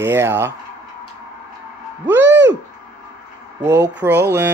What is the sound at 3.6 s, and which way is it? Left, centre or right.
Speech, right.